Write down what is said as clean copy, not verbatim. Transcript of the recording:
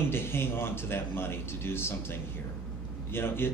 To hang on to that money to do something here. You know,